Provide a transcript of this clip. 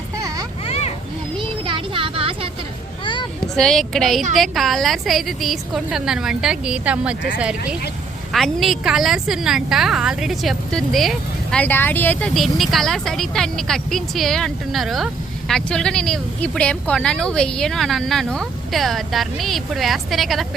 మీ mummy మీ daddy చాలా బాగా చేస్తారు. సో ఇక్కడైతే కలర్స్ అయితే తీసుకుంటుంది అనమాట గీతమ్మ. వచ్చేసరికి అన్ని కలర్స్ ఉన్నంట ఆల్రెడీ చెప్తుంది. వాళ్ళ డాడీ అయితే అది ఎన్ని కలర్స్ అడిగితే అన్ని కట్టించి అంటున్నారు. యాక్చువల్గా నేను ఇప్పుడు ఏం కొనను, వెయ్యను అని అన్నాను. ధరణి ఇప్పుడు వేస్తేనే కదా.